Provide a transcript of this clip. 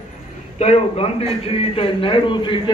چاہے اوہ گاندھی سی، چاہے نہرو سی۔